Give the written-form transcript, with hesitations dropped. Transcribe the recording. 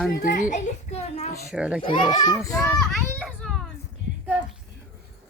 Dibi şöyle görüyorsunuz.